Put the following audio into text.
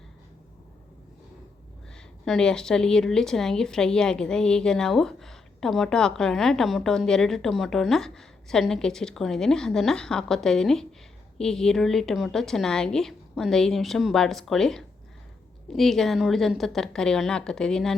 ನೋಡಿ, ಅಷ್ಟರಲ್ಲಿ ಈರುಳ್ಳಿ ಚೆನ್ನಾಗಿ ಫ್ರೈ ಆಗಿದೆ. ಈಗ ನಾವು ಟೊಮೊಟೊ ಹಾಕೊಳ್ಳೋಣ. ಟೊಮೊಟೊ ಒಂದೆರಡು ಟೊಮೊಟೊನ ಸಣ್ಣಕ್ಕೆ ಹೆಚ್ಚಿಟ್ಕೊಂಡಿದ್ದೀನಿ, ಅದನ್ನು ಹಾಕೋತಾ ಇದ್ದೀನಿ. ಈಗ ಈರುಳ್ಳಿ ಟೊಮೊಟೊ ಚೆನ್ನಾಗಿ ಒಂದು 5 ನಿಮಿಷ ಬಾಡಿಸ್ಕೊಳ್ಳಿ. ಈಗ ನಾನು ಉಳಿದಂಥ ತರಕಾರಿಗಳನ್ನ ಹಾಕೋತಾ ಇದ್ದೀನಿ. ನಾನು.